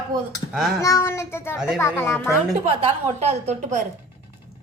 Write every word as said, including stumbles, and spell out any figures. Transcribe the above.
போதும். ஆ. நான் ஒன்னு தொட்டு அதே மாதிரி உங்க பார்க்கலாமா? தொட்டு பார்த்தாலும் ஒட்டாது, தொட்டு பாரு.